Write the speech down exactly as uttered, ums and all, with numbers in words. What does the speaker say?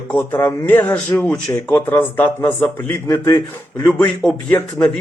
Котра мега живуча і котра здатна запліднити любий об'єкт на.